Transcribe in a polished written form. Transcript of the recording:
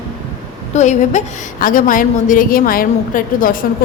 তো এই ভেবে আগে মায়ের মন্দিরে গিয়ে মায়ের মুখটা একটু দর্শন।